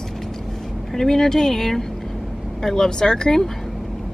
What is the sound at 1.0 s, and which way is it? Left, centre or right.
Speech, centre.